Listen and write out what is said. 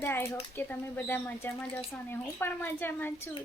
I hope કે તમે બધા મજામાં જ હશો અને હું પણ મજામાં છું.